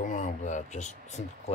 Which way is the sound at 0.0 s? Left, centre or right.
Left.